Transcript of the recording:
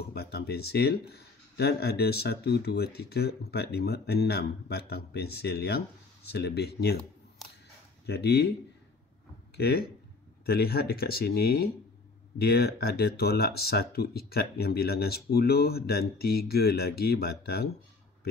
Batang pensil dan ada 1, 2, 3, 4, 5, 6 batang pensil yang selebihnya. Jadi, okey, terlihat dekat sini dia ada tolak satu ikat yang bilangan 10 dan 3 lagi batang.